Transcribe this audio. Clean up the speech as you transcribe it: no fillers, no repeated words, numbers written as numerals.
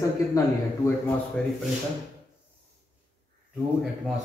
कितना लिया है, 2 atmospheric pressure, 2 atmosphere.